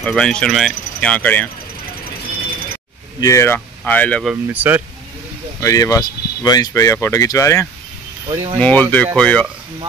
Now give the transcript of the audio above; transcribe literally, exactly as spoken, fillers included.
और वंश और मैं यहाँ खड़े हैं। ये रहा I love Amritsar और ये बस वंश भैया फोटो खिंचवा रहे हैं। मॉल देखो यार।